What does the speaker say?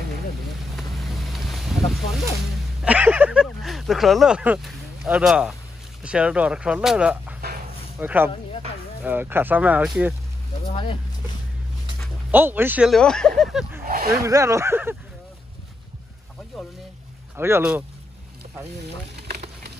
တခရလ အဲ့တော့ ရှယ်တော့ တခရလတော့ ခရ ခရစမကီ အိုး ရှယ်လေ အေး မစတော့ အယောလို့။